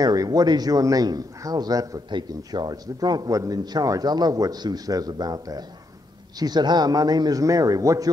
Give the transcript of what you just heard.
Mary, what is your name? How's that for taking charge? The drunk wasn't in charge. I love what Sue says about that. She said, hi, my name is Mary. What's your